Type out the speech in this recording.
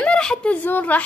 لما راح تنزلون راح.